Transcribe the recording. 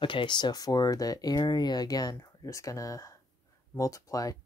Okay, so for the area again, we're just going to multiply